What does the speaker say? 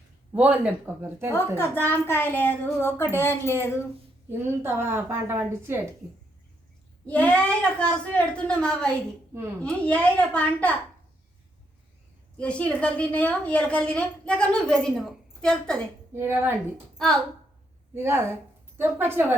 బోల్ తెంపుకోపోయారు. ఒక్క జామకాయ లేదు, ఒక్కటేం లేదు. ఇంత పంట పండించి ఏటికి? ఏయిల ఖర్చు పెడుతున్నాం అవ్వ ఇది. ఏయిల పంట ఇక చిలుకలు తిన్నాయో ఎలకలు తిన్నాయో లేక నువ్వే తిన్నావో తెలుస్తుంది. ఈడ వండి. ఆవు. ఇది కాదా తెంపుకొచ్చిన.